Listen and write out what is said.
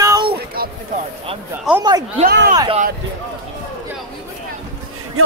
Pick up the cards. I'm done. Oh my god! God damn. Yo,